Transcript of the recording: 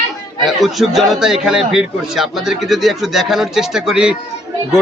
উৎসুক জনতা এখানে ভিড় করছে। আপনাদেরকে যদি একটু দেখানোর চেষ্টা করি।